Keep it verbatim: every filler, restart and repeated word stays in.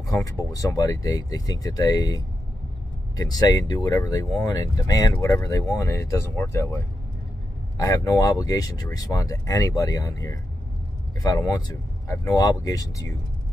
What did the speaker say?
Comfortable with somebody, they, they think that they can say and do whatever they want and demand whatever they want, and it doesn't work that way. I have no obligation to respond to anybody on here if I don't want to. I have no obligation to you.